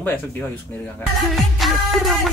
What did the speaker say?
எஃபெக்டிவாக யூஸ் பண்ணியிருக்காங்க.